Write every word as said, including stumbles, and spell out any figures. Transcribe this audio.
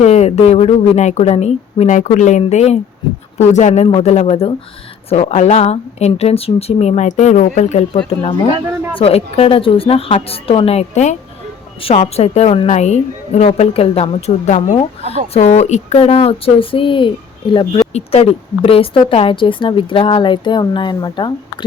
దేవుడు వినాయకుడు అని. వినాయకుడు లేనిదే పూజ అనేది మొదలవ్వదు. సో అలా ఎంట్రన్స్ నుంచి మేమైతే లోపలికి వెళ్ళిపోతున్నాము. సో ఎక్కడ చూసినా హట్స్తోనైతే షాప్స్ అయితే ఉన్నాయి. లోపలికి వెళ్దాము, చూద్దాము. సో ఇక్కడ వచ్చేసి ఇలా ఇత్తడి బ్రేస్తో తయారు చేసిన విగ్రహాలు అయితే ఉన్నాయన్నమాట.